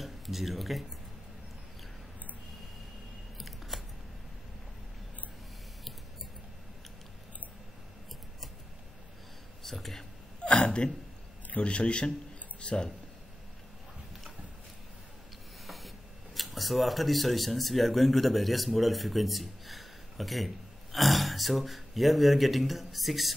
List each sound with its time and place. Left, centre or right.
0.0 s speech: centre
3.3 s scissors: centre
9.6 s a sound: centre
10.4 s hiccup: left
11.5 s a man's voice: left
15.6 s hiss: centre
16.3 s speech: centre